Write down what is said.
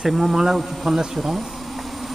Ces moments-là où tu prends de l'assurance.